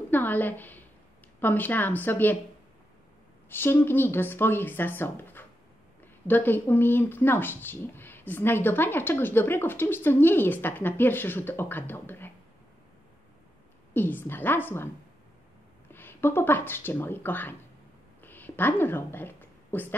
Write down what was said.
No ale pomyślałam sobie, sięgnij do swoich zasobów, do tej umiejętności znajdowania czegoś dobrego w czymś, co nie jest tak na pierwszy rzut oka dobre. I znalazłam. Bo popatrzcie, moi kochani, pan Robert ustawił